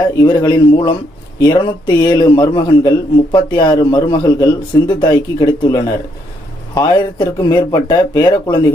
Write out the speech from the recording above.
இவர்களின் மூலம் 207 மருமகன்கள், 36 மருமகள்கள் சிந்து தாய்க்கு கிடைத்துள்ளனர். 1000த்திற்கும் மேற்பட்ட பேர குழந்தைகள்.